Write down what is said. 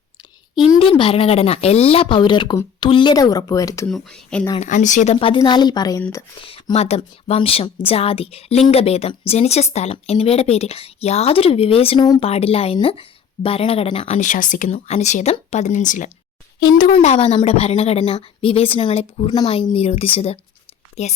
Indian ഭരണഘടന എല്ലാ പൗരർക്കും തുല്യത ഉറപ്പുവരുത്തുന്നു എന്നാണ് അനുച്ഛേദം 14-ൽ പറയുന്നത്. മതം, വംശം, ജാതി, ലിംഗഭേദം, ജനിച്ച സ്ഥലം എന്നിവയുടെ പേരിൽ യാതൊരു വിവേചനവും പാടില്ല എന്ന് ഭരണഘടന അനുശാസിക്കുന്നു അനുച്ഛേദം 15-ൽ. എന്തുകൊണ്ടാവാം നമ്മുടെ ഭരണഘടന വിവേചനങ്ങളെ പൂർണ്ണമായും നിരോധിച്ചത്? യെസ്.